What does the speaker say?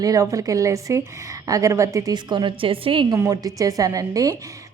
లోపలికి వెళ్ళేసి అగరబత్తి తీసుకొని వచ్చేసి ఇంక ముట్టించేసానండి.